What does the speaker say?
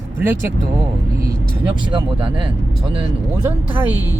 블랙잭도 이 저녁 시간보다는 저는 오전 타임.